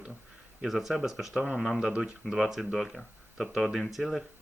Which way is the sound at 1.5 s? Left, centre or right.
Centre.